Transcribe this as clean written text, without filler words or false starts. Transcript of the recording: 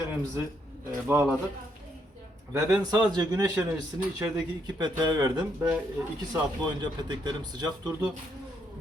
Enerjimizi bağladık. Ve ben sadece güneş enerjisini içerideki iki peteğe verdim ve 2 saat boyunca peteklerim sıcak durdu.